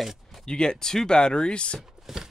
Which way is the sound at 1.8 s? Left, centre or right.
Centre.